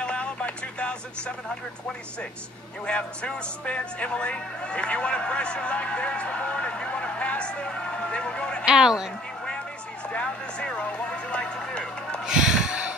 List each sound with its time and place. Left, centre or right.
0.0 s telephone: left
2.9 s speech: centre
8.6 s speech: centre
10.0 s speech: left
11.7 s music: centre
12.3 s snort: centre